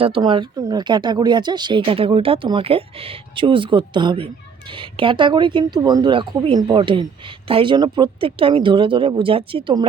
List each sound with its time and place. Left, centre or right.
0.0 s speech: centre